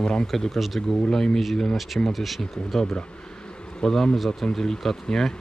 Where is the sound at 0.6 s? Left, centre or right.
Centre.